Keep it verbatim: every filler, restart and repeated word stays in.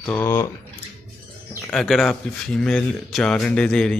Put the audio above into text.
तो अगर आपकी फ़ीमेल चार अंडे दे रही।